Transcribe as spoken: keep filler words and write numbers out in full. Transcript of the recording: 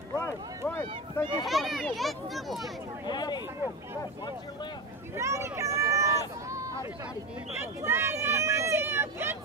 Ryan, Ryan, stay this side. Get someone. Watch your left. You ready, girls? Good play, number two. Good.